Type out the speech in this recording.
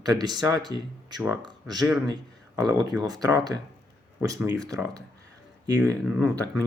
Т-10, чувак жирний, але от його втрати, ось мої втрати. І, ну, так мені.